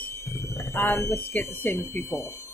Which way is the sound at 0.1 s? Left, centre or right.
Left.